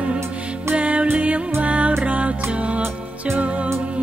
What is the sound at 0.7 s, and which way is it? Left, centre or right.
Music, right.